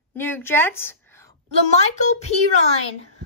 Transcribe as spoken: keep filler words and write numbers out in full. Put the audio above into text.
New York Jets, La'Mical Perine.